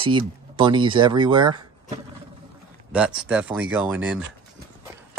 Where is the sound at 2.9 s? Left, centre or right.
Centre.